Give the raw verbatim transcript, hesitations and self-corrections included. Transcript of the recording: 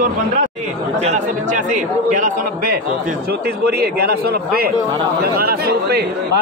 और पंद्रह, ग्यारह सौ पचासी, ग्यारह सौ नब्बे, चौंतीस बोरी है, ग्यारह सौ नब्बे, बारह सौ रुपये।